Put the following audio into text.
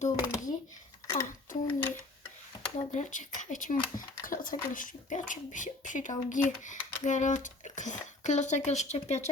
Długi. A tu nie. Dobra, czekajcie. Klocek rozszczepiaczek by się przydał. Klocek rozszczepiaczek.